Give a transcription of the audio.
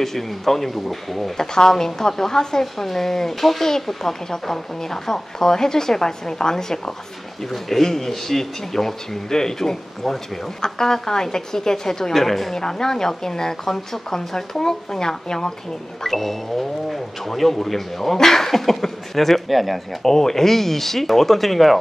계신 사원님도 그렇고. 이제 다음 인터뷰 하실 분은 초기부터 계셨던 분이라서 더 해주실 말씀이 많으실 것 같습니다. 이분 AEC 영업팀인데 이쪽 뭐 하는 팀이에요? 아까가 이제 기계 제조 영업팀이라면 여기는 건축, 건설, 토목 분야 영업팀입니다. 전혀 모르겠네요. 안녕하세요. 네, 안녕하세요. AEC? 어떤 팀인가요?